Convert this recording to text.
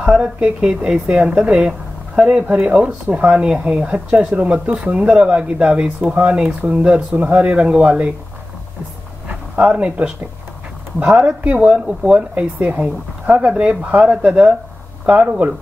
Bharat K Khet ಐಸೆ ಅಂತಂದ್ರೆ ಹರೆ ಭರೆ ಔರ್ ಸುಹಾನೆ high, ಹಚ್ಚ ಹಸಿರು ಮತ್ತು ಸುಂದರವಾಗಿದ್ದಾವೆ. ಸುಹಾನೆ, ಸುಂದರ್, ಸುನಹರೆ ರಂಗವಾಲೆ. ಆರನೇ ಪ್ರಶ್ನೆ, ಭಾರತ್ ಕೆ ವನ್ ಉಪವನ್ ಐಸೆ ಹೈ. ಹಾಗಾದ್ರೆ ಭಾರತದ ಕಾಡುಗಳು.